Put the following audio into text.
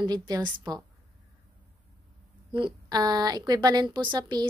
Fils po. Equivalent po sa piso.